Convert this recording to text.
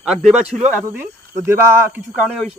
আর দেবা ছিল এতদিন, তো দেবা কিছু কারণে ওই।